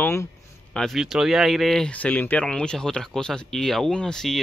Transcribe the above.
Al filtro de aire, se limpiaron muchas otras cosas y aún así.